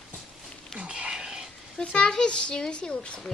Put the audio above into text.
Okay. Without his shoes, he looks weird.